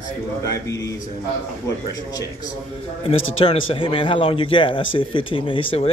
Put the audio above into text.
Doing diabetes and blood pressure checks. And Mr. Turner said, "Hey man, how long you got?" I said, 15 minutes. He said, "Well,